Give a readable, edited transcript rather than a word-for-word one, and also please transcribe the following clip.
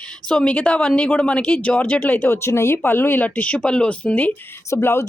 So మిగతావన్నీ కూడా మనకి జార్జెట్లు అయితే వచ్చినాయి. పళ్ళు ఇలా టిష్యూ పళ్ళు వస్తుంది. So blouse.